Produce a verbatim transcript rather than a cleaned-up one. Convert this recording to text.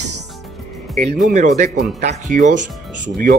El número de contagios subió.